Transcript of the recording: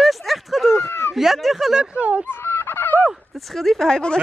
Is het echt genoeg. Je hebt nu geluk gehad. Oh, dat scheelt niet. Hij wilde.